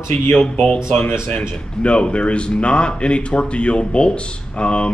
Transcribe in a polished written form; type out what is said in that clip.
To yield bolts on this engine? No, there is not any torque to yield bolts.